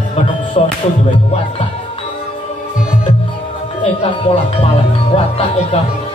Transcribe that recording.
Menungso niku duweni watak ingkang polah-palih, watak ingkang.